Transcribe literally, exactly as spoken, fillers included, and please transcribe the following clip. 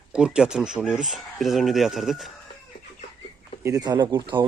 Gurk yatırmış oluyoruz. Biraz önce de yatırdık. yedi tane gurk tavuğumuz.